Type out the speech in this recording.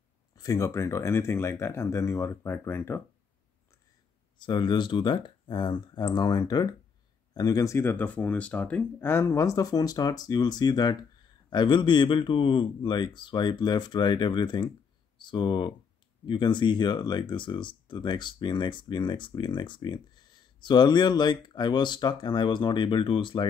fingerprint or anything like that, and then you are required to enter. So I'll just do that, and I have now entered, and you can see that the phone is starting. And once the phone starts, you will see that I will be able to like swipe left, right, everything. So you can see here, like this is the next screen, next screen, next screen, next screen. So earlier, like I was stuck and I was not able to slide.